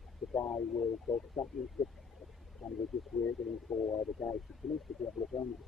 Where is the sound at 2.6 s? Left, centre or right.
Centre.